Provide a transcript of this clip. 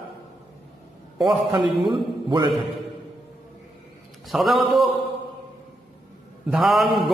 অস্থানিক মূল বলে থাকি। সাধারণত ধান,